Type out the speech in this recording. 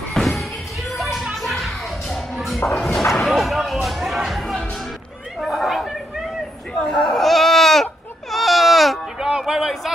You go, wait, wait, stop.